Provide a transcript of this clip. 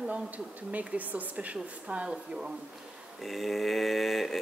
Long to make this so special style of your own?